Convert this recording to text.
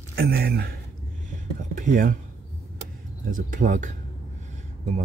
And then up here, there's a plug where my